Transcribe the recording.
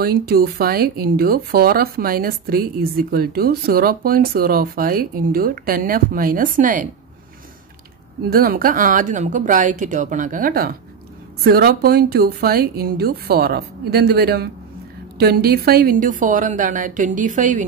0.25 into 4f minus 3 is equal to 0.05 into 10f minus 9. ഇത് നമുക്ക് ആദ്യം നമുക്ക് ബ്രാക്കറ്റ് ഓപ്പൺ ആക്കാം കേട്ടോ. 0.25 into 4f ഇതെന്ത് വരും? 25 ഇൻറ്റു 4 എന്താണ്? 25.